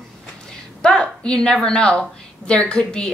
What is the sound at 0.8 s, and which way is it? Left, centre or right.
A woman's voice, centre.